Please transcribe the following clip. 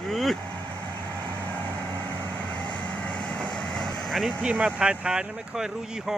อันนี้ที่มาถ่ายนะไม่ค่อยรู้ยี่ห้อ